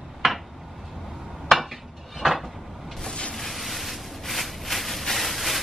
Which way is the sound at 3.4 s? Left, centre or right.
Centre.